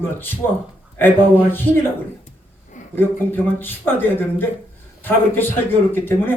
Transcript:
추와 에바와 흰이라고 그래요. 우리가 공평한 추가 돼야 되는데 다 그렇게 살기 어렵기 때문에.